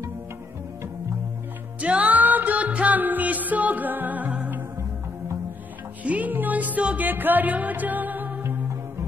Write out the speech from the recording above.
따뜻한 미소가 흰 눈 속에 가려져.